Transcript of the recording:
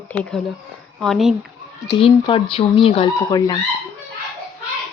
ঠিক হলো, অনেক দিন পর জমিয়ে গল্প করলাম।